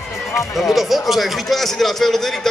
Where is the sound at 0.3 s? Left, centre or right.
Centre.